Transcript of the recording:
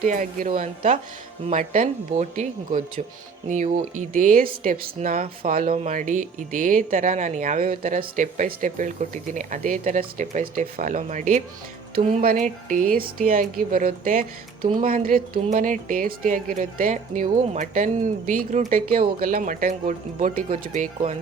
ಆಗಿರುವಂಥ ಮಟನ್ ಬೋಟಿ ಗೊಜ್ಜು. ನೀವು ಇದೇ ಸ್ಟೆಪ್ಸ್ನ ಫಾಲೋ ಮಾಡಿ, ಇದೇ ಥರ ನಾನು ಯಾವ್ಯಾವ ಥರ step by step ಹೇಳ್ಕೊಟ್ಟಿದ್ದೀನಿ, ಅದೇ ಥರ step by step follow ಮಾಡಿ. ತುಂಬಾ ಟೇಸ್ಟಿಯಾಗಿ ಬರುತ್ತೆ. ತುಂಬ ಅಂದರೆ ತುಂಬಾ ಟೇಸ್ಟಿಯಾಗಿರುತ್ತೆ. ನೀವು ಮಟನ್ ಬೀಗ್ರೂಟಕ್ಕೆ ಹೋಗಲ್ಲ ಮಟನ್ ಬೋಟಿ ಗೊಜ್ಜು ಬೇಕು ಅಂತ.